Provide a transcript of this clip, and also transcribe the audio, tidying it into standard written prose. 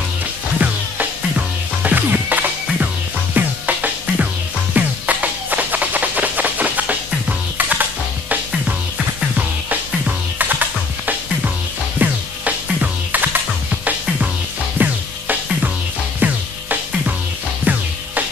(no speech)